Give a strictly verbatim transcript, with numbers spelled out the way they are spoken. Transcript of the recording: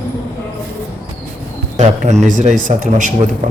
আপনারা নিজেরাই চাতুর্মাস্য ব্রত।